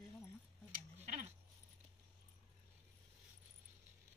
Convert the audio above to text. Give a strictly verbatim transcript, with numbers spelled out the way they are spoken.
సరేనా?